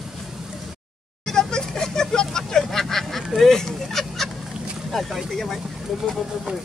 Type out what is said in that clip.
អេហើយចៃទីហ្មងមើលមើលមើលមើល។